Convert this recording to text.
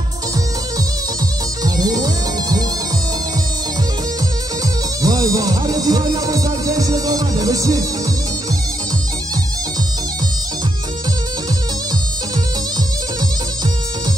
Vay vay. Her diyar ya bu serkeşe govende. Beşik.